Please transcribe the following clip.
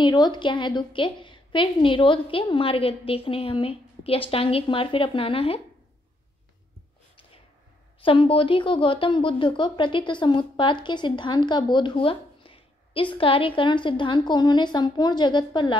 निरोध क्या है दुख के, फिर निरोध के मार्ग देखने हैं हमें कि अष्टांगिक मार्ग फिर अपनाना है। संबोधि को गौतम बुद्ध को प्रतीत समुत्पाद के सिद्धांत का बोध हुआ। इस कार्यकरण सिद्धांत को उन्होंने संपूर्ण जगत पर।